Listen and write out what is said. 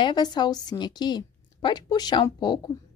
Leva essa alcinha aqui, pode puxar um pouco.